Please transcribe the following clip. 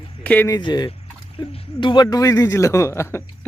খেয়ে নিয়েছে, দুবার ডুবিয়ে দিয়েছিল।